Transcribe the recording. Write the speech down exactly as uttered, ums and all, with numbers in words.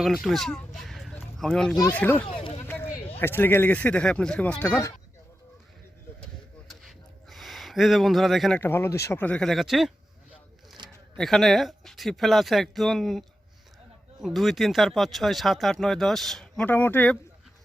একটু বেশি। আমি অনেক দূরে ছিল, আসতে গেলে গেছি, দেখাই আপনাদেরকে মাছটা এবার। এই যে বন্ধুরা দেখেন, একটা ভালো দৃশ্য আপনাদেরকে দেখাচ্ছি। এখানে ছিপ ফেলা আছে একজন, দুই, তিন, চার, পাঁচ, ছয়, সাত, আট, নয়, দশ, মোটামুটি।